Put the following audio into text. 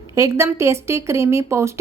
એકદમ tasty, creamy, પૌષ્ટિક.